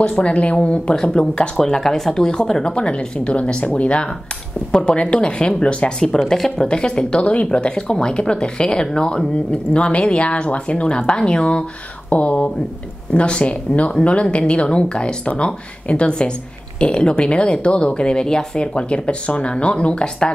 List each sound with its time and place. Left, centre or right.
0.0 s speech: left
1.6 s speech: centre
6.2 s speech: centre